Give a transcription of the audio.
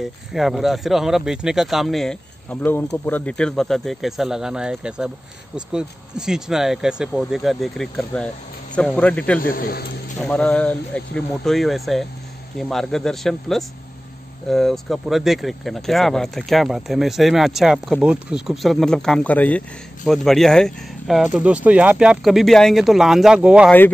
पूरा सिर्फ हमारा बेचने का काम नहीं है, हम लोग उनको पूरा डिटेल्स बताते हैं कैसा लगाना है, कैसा उसको सींचना है, कैसे पौधे का देख रेख करना है, सब पूरा डिटेल देते हैं। हमारा एक्चुअली मोटो ही वैसा है कि मार्गदर्शन प्लस उसका पूरा देख रेख करना। क्या बात है, क्या बात है। मैं सही में अच्छा, आपका बहुत खूबसूरत मतलब काम कर रही है, बहुत बढ़िया है। तो दोस्तों यहाँ पे आप कभी भी आएंगे तो लांजा गोवा हाईवे।